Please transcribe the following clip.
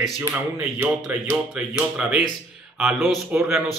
Presiona una y otra y otra y otra vez a los órganos.